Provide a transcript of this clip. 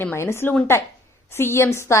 మైనస్లు ఉంటాయి. సీఎం స్థాయి.